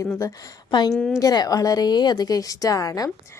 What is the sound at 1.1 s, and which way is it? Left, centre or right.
A woman's voice, left.